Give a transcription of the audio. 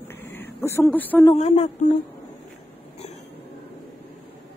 Gustong gusto nung anak, no?